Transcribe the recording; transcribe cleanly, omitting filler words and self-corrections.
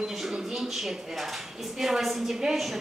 Сегодняшний день четверо. И с 1 сентября еще